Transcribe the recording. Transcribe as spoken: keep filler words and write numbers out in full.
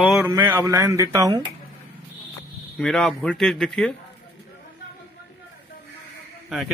और मैं अब लाइन देता हूँ। मेरा वोल्टेज देखिए।